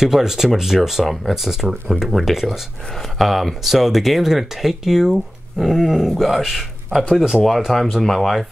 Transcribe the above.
Two players is too much zero sum. It's just ridiculous. So the game's going to take you, oh gosh, I played this a lot of times in my life.